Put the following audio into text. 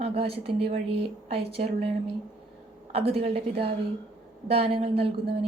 ആകാശത്തിന്റെ വഴിയെ അയച്ചരുളണമേ. അഗതികളുടെ പിതാവേ, ദാനങ്ങൾ നൽകുന്നവനെ.